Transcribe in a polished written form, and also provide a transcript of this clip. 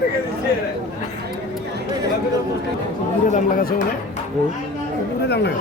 উপরে দাম লাগাছে মনে হয়। উপরে দাম লাগাছে।